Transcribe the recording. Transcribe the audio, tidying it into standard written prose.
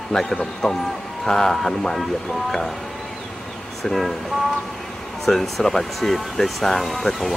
ในขนมต้มท่าหนุมานเหยียบลงกา ซึ่ง ศูนย์ศิลปาชีพได้สร้างเพื่อถว